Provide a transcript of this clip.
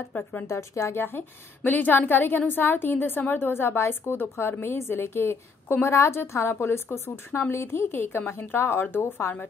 प्रकरण दर्ज किया गया है। मिली जानकारी के अनुसार 3 दिसंबर 2022 को दोपहर में जिले के कुंभराज थाना पुलिस को सूचना मिली थी कि एक महिंद्रा और दो फार्म।